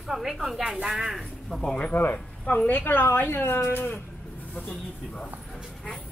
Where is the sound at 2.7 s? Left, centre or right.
Left.